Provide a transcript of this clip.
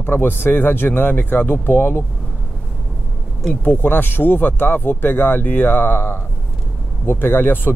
Para vocês a dinâmica do Polo um pouco na chuva, tá? Vou pegar ali a subida.